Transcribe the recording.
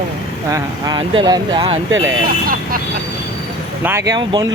అంతేలే, అంతేలే. నాకేమో బండ్లు.